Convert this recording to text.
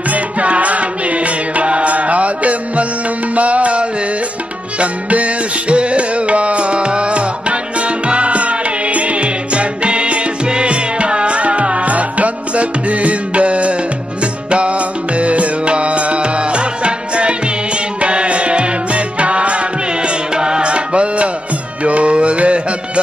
مٺا ميوا. آدي من ماري ڪندي شيوا. من ماري ڪندي سيوا. سنت ڏيندي مٺا ميوا. سنت ڏيندي مٺا ميوا. پر جوڙي هٿ.